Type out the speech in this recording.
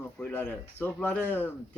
Huyları, soflarım.